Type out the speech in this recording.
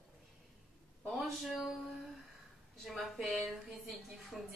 Bonjour, je m'appelle Riziki Fundi.